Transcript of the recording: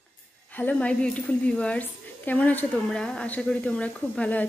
Hello my beautiful viewers, কেমন আছো তোমরা? আশা করি তোমরা খুব ভালো আছো।